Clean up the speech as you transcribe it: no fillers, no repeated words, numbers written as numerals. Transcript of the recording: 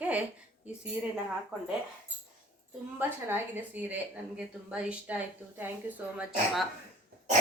ಈ ಸೀರೆನ ಹಾಕ್ಕೊಂಡೆ. ತುಂಬ ಚೆನ್ನಾಗಿದೆ ಸೀರೆ, ನನಗೆ ತುಂಬ ಇಷ್ಟ ಆಯಿತು. Thank you so much ಅಮ್ಮ.